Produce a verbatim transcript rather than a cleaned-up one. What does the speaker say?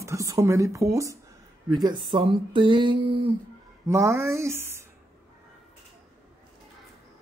After so many pulls, we get something nice.